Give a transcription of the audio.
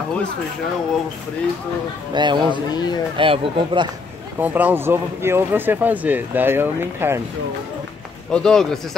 Arroz, feijão, ovo frito, galinha. É, eu vou comprar uns ovos, porque ovo eu sei fazer. Daí eu me encarno. Ô Douglas, você